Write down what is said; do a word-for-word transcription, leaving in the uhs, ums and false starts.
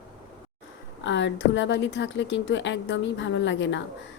আর ধুলাবালি থাকলে কিন্তু একদমই ভালো লাগে না।